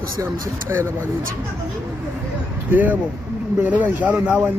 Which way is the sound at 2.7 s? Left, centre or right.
Right.